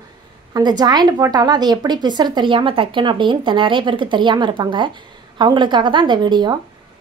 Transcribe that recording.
அந்த ஜாயிண்ட் போட்டாலும் அதை எப்படி பிசுறு தெரியாமல் தைக்கணும் அப்படின்னு நிறைய பேருக்கு தெரியாமல் இருப்பாங்க. அவங்களுக்காக தான் இந்த வீடியோ.